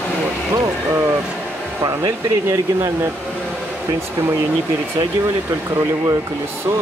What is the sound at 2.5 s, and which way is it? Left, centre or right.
Speech, right.